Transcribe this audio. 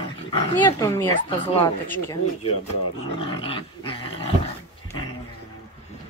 Нету места Златочки. Нельзя браться.